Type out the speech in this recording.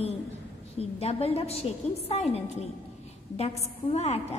He doubled up, shaking silently. Ducks quacked.